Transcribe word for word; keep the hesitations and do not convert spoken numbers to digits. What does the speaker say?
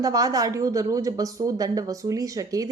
Ahmedabad RTO દરરોજ બસો દંડ વસૂલી શકે.